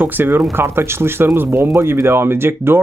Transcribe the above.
Çok seviyorum. Kart açılışlarımız bomba gibi devam edecek. 4